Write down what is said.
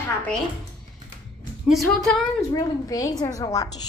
Happy. This hotel room is really big. There's a lot to